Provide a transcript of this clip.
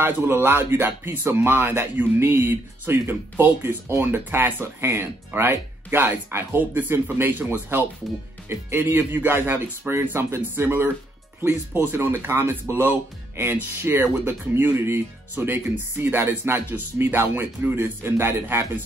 Guys will allow you that peace of mind that you need so you can focus on the task at hand, all right? Guys, I hope this information was helpful. If any of you guys have experienced something similar, please post it on the comments below and share with the community so they can see that it's not just me that went through this and that it happens.